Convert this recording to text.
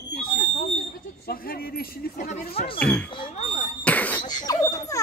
Bak her yeri yeşillik olmuş. Haberin var mı? Haberin var mı?